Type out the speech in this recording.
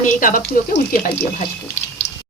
আমি এই কাবাবগুলোকে উল্টিয়ে পাল্টিয়ে ভাজবো।